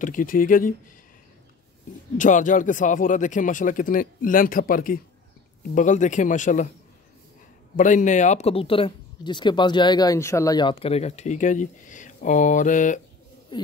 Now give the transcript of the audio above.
की, ठीक है जी। झाड़ झाड़ के साफ़ हो रहा है, देखें माशाल्लाह कितने लेंथ है पर की, बगल देखें माशाल्लाह, बड़ा ही नायाब कबूतर है, जिसके पास जाएगा इंशाल्लाह याद करेगा, ठीक है जी। और।